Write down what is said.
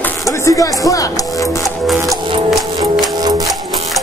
Let me see you guys clap.